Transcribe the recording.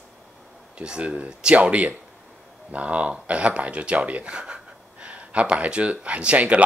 就是教练，然后他本来就教练，他本来就很像一个老。